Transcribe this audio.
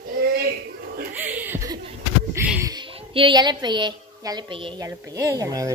Yo ya le pegué, ya le pegué, ya le pegué, ya le pegué.